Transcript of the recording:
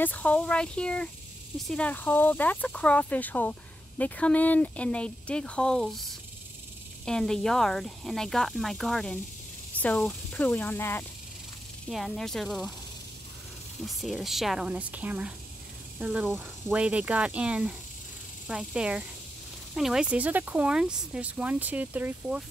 This hole right here, you see that hole? That's a crawfish hole. They come in and they dig holes in the yard, and they got in my garden. So pooey on that. Yeah, and there's their little, let me see the shadow in this camera. The little way they got in right there. Anyways, these are the corns. There's 1, 2, 3, 4,